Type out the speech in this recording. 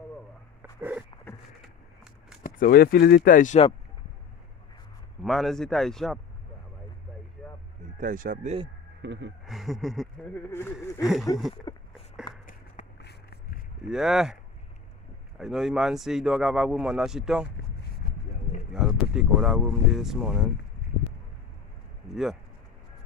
So where you feel is the tie shop? Man, is the tie shop. The tie shop there. Yeah. I know the man say dog have a worm on that shit tongue. You gotta take out that worm this morning. Yeah.